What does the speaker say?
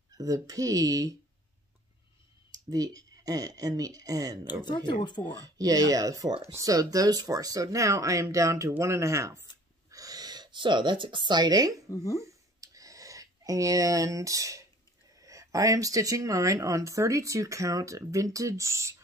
The P, the N, and the N over here. I thought there were four. Yeah, four. So those four. So now I am down to 1.5. So that's exciting. Mm-hmm. And I am stitching mine on 32 count vintage.